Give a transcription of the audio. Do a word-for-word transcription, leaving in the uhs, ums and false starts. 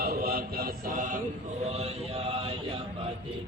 วกสังโฆ ยายปฏิ